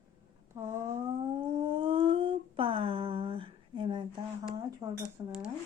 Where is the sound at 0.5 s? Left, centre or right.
Centre.